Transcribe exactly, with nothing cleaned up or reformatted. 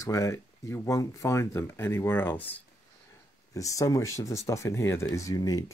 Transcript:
Where you won't find them anywhere else. There's so much of the stuff in here that is unique.